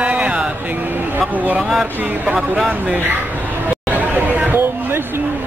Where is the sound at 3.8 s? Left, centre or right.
Right.